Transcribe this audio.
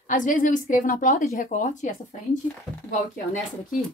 Às vezes eu escrevo na plotter de recorte, essa frente, igual aqui, ó, nessa daqui.